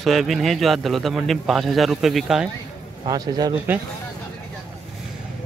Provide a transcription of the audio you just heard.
Soybean है जो आज दलौदा मंडी में 5,000 रुपये बिका है, 5,000 रुपये।